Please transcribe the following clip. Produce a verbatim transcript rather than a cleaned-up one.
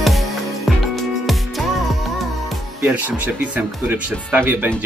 Pierwszym przepisem, który przedstawię, będzie